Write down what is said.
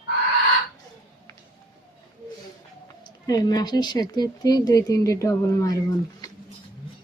এই মাছের সাথে দুই তিনটে ডবল মারব।